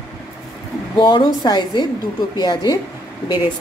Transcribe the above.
বড় সাইজের দুটো পেঁয়াজের বেরেস্তা।